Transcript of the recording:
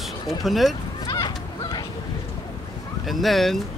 Open it, and then